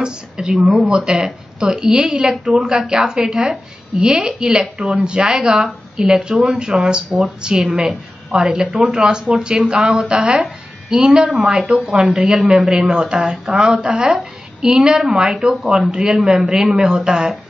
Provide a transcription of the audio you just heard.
Remove होते हैं। तो ये इलेक्ट्रॉन का क्या फेट है, ये इलेक्ट्रॉन जाएगा electron transport chain में। और electron transport chain कहाँ होता है? Inner mitochondrial membrane में होता है। कहाँ होता है? Inner mitochondrial membrane में होता है।